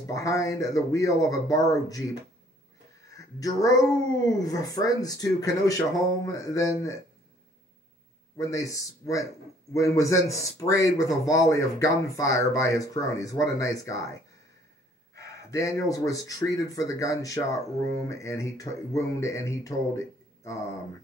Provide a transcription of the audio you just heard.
Behind the wheel of a borrowed Jeep, drove friends to Kenosha home, then when was then sprayed with a volley of gunfire by his cronies. What a nice guy. Daniels was treated for the gunshot wound, and he told.